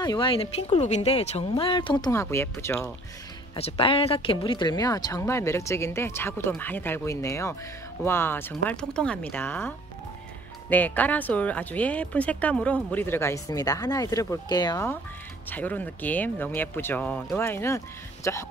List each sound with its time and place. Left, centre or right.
0.0 s speech: centre
3.5 s speech: left